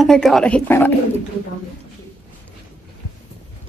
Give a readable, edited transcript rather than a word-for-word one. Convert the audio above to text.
Oh my god, I hate my life.